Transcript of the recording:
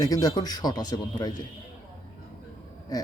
এটা কিন্তু এখন শর্ট আছে বন্ধুরা, এই যে।